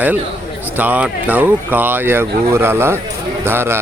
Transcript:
Start now. కాయగూరల ధర.